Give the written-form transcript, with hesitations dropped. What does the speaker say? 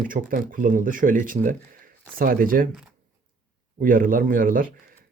Çoktan kullanıldı. Şöyle içinde sadece uyarılar muyarılar.